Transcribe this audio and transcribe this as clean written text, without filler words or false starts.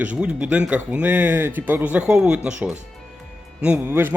Живуть в будинках, вони типу розраховують на щось. Ну, ви ж